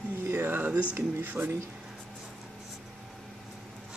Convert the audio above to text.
Yeah, this can be funny.